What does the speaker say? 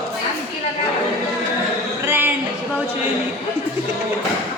Brand भाऊची.